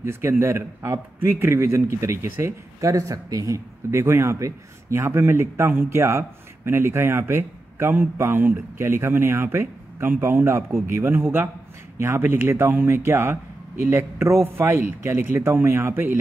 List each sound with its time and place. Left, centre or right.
0.0 s a man's voice: right